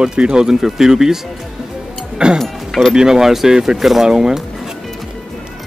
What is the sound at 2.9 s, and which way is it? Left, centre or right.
Speech, centre.